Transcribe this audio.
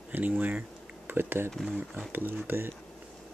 Anywhere. Put that more up a little bit.